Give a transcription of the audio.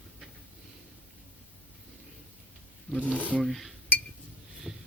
Однакові.